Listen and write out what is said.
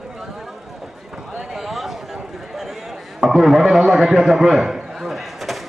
அப்போ வடை நல்லா கட்டியாச்சா? அப்போ.